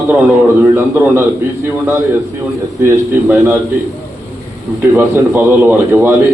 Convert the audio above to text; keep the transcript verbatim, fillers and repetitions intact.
మాత్రం ఉండకూడదు. వీళ్ళందరూ ఉండాలి. బీసీ ఉండాలి, S C S C S T, minority fifty percent పదవులు వాళ్ళకి ఇవ్వాలి.